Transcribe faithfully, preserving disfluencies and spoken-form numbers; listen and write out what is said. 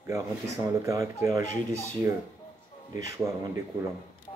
Garantissant le caractère judicieux des choix en découlant.